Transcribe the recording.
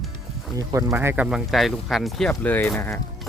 มีคนมาให้กำลังใจลุงพันธุ์เพียบเลยนะฮะ